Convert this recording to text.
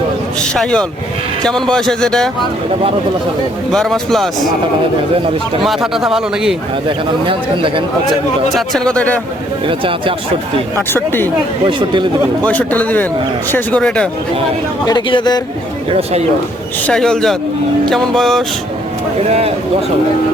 শাহিওয়াল। কেমন বয়স হয়েছে এটা? এটা 12 প্লাস হবে। 12 মাস প্লাস। মাথা টাথা দেখেন, মাথা টাথা ভালো নাকি? হ্যাঁ, দেখেন, আপনি দেখেন কত মোটা। চাচ্ছেন কত এটা? এটা চা আছে 68। 68। 65 হলে দিব। 65 হলে দিবেন। শেষ গরু এটা। এটা কি জাতের? এটা শাহিওয়াল। শাহিওয়াল জাত। কেমন বয়স? এটা 10 হবে।